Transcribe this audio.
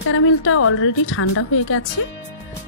ক্যারামেলটা already ঠান্ডা হয়ে গেছে।